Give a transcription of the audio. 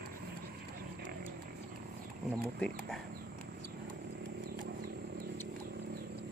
Namuti.